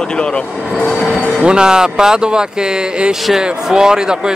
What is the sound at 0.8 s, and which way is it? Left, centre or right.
Speech, centre.